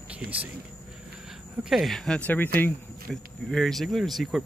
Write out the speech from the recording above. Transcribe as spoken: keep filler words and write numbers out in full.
Casing. Okay, that's everything with Barry Ziegler, Z Corp.